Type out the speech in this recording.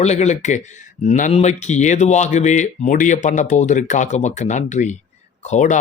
பிள்ளைகளுக்கு நன்மைக்கு ஏதுவாகவே முடிய பண்ண போவதற்காக உமக்கு நன்றி. கோடா.